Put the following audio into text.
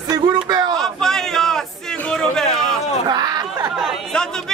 Segura o B.O. Opa aí, ó, segura o B.O. Solta o.